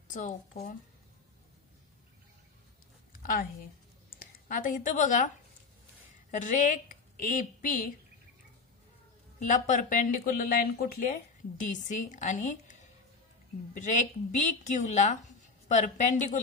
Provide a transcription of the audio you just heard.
चौकोन आहे. आता इथं बघा, रेख AP ला परपेंडिक्युलर लाईन कुठली आहे? DC. आणि रेख BQ ला परपेंडिक्युलर.